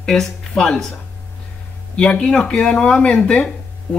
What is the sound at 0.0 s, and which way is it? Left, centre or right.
Speech, centre.